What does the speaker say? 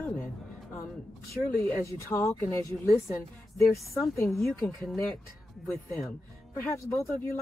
Surely as you talk and as you listen, there's something you can connect with them. Perhaps both of you.